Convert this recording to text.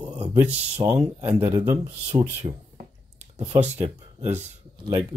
Which song and the rhythm suits you. The first step is like.